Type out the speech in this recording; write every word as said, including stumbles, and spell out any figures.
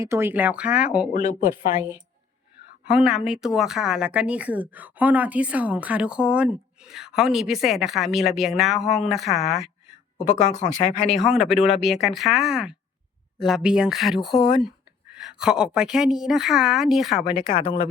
ตัวอีกแล้วค่ะ โอ้ลืมเปิดไฟ ห้องน้ำในตัวค่ะ แล้วก็นี่คือห้องนอนที่สองค่ะทุกคน ห้องนี้พิเศษนะคะ มีระเบียงหน้าห้องนะคะ อุปกรณ์ของใช้ภายในห้องเดี๋ยวไปดูระเบียงกันค่ะ ระเบียงค่ะทุกคน ขอออกไปแค่นี้นะคะ นี่ค่ะบรรยากาศตรงระเบียง